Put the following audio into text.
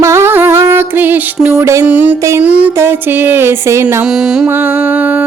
మా కృష్ణుడెంతెంత చేసెనమ్మా.